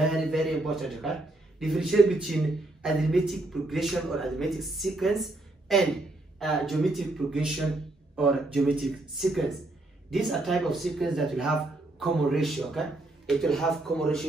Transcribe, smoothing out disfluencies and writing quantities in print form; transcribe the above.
Very, very important, okay? Differentiate between arithmetic progression or arithmetic sequence and geometric progression or geometric sequence. These are type of sequence that will have common ratio, okay? It will have common ratio.